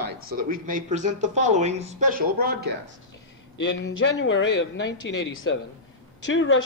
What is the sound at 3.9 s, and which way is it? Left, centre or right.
Speech, left.